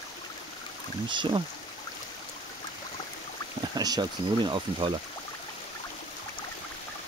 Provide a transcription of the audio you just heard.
Komm schon. Schaut's nur den Affentaler.